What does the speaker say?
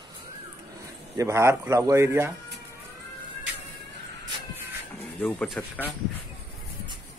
ये बाहर खुला हुआ एरिया, जो ऊपर छत का।